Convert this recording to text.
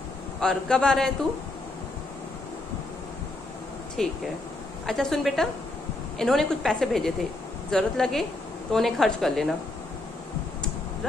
और कब आ रहा है तू? ठीक है। अच्छा सुन बेटा, इन्होंने कुछ पैसे भेजे थे, ज़रूरत लगे तो उन्हें खर्च कर लेना।